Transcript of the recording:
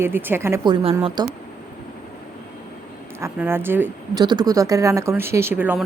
দিচ্ছি এখানে পরিমাণ মতো। আপনারা যে যতটুকু তরকারি রান্না করবেন সেই হিসেবে লবণ।